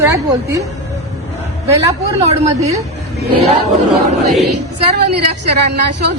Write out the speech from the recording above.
बोलतील. बेलापूर नोडमधील सर्व निरक्षरांना शोधून.